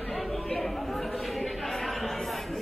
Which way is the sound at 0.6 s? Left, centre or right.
Centre.